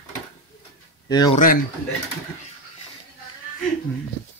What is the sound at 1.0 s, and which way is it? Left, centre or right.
Speech, centre.